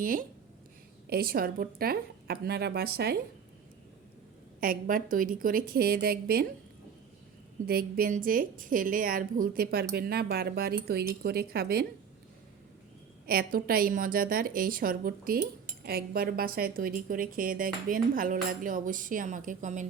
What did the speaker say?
এই শরবতটা আপনারা বাসায় একবার তৈরি করে খেয়ে দেখবেন, দেখবেন যে খেলে আর ভুলতে পারবেন না, বারবারই তৈরি করে খাবেন। এতটাই মজাদার এই শরবতটি। একবার বাসায় তৈরি করে খেয়ে দেখবেন, ভালো লাগলে অবশ্যই আমাকে কমেন্ট।